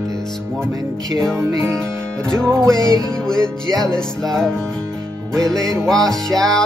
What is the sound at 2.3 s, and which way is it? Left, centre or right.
Music, centre.